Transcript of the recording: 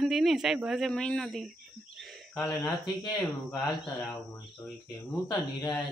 દી નહીં સાહેબ, હજે મહિનો દી. કાલે નાથી કે હું હાલતા આવું હોય તો એ કે હું તો નિરાય.